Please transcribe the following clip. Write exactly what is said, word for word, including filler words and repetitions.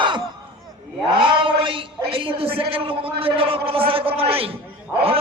యాభై ఐదు సెకండ్లు ముందంజలో కొనసాగుతున్నాయి.